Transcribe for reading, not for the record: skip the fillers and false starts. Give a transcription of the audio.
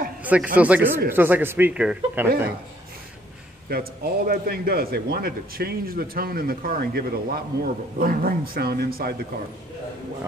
It's like a speaker kind of thing. That's all that thing does. They wanted to change the tone in the car and give it a lot more of a vroom vroom sound inside the car.